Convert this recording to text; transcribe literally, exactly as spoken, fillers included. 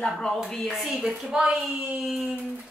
La provi. Eh. Sì, perché poi.